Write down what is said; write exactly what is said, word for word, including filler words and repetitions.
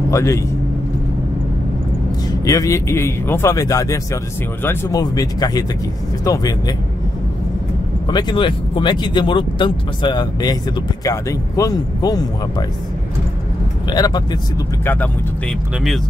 Olha aí. E eu vi, e, e, vamos falar a verdade, né, senhoras e senhores? Olha esse movimento de carreta aqui. Vocês estão vendo, né? Como é que não é, como é que demorou tanto para essa B R ser duplicada, hein? Como, como, rapaz? Já era para ter sido duplicada há muito tempo, não é mesmo?